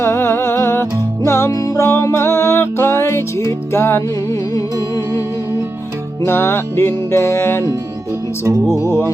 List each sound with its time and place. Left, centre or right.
0.0 s music: left
6.2 s music: left
8.4 s music: right
8.8 s music: left